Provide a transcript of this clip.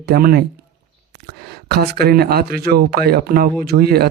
તેમણે ખાસ કરીને આ ત્રીજો ઉપાય અપનાવવો જોઈએ.